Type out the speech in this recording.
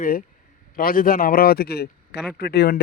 రాజధాని అమరావతికి కనెక్టివిటీ ఉండే.